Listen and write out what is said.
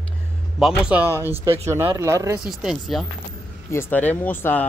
Vamos a inspeccionar la resistencia y estaremos a